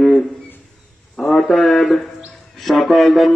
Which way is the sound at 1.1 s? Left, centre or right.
Centre.